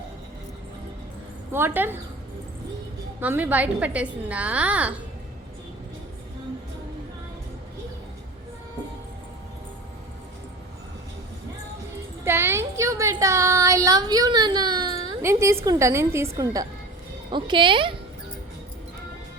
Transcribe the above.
Water mummy బయట పెట్టేసిందా? Thank you beta, I love you నాన్న. నేను తీసుకుంటా, నేను తీసుకుంటా. ఓకే.